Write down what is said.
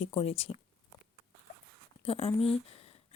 করেছি। তো আমি।